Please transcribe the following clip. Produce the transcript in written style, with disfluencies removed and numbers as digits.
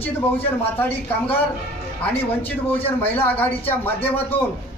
वंचित बहुजन माथाडी कामगार आणि वंचित बहुजन महिला आघाडीच्या माध्यमातून.